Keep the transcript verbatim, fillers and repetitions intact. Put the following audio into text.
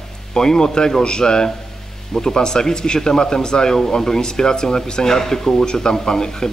Pomimo tego, że, bo tu pan Sawicki się tematem zajął, on był inspiracją napisania artykułu, czy tam pan chyba